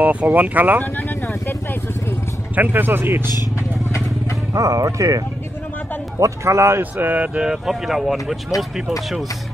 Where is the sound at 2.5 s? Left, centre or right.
Right.